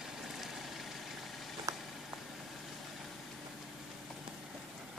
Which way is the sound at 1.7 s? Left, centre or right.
Right.